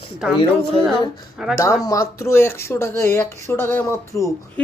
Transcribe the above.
এরকম সাইজের দাম মাত্র 100 টাকা, 100 টাকায় মাত্র।